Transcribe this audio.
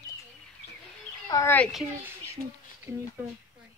Alright, can you film?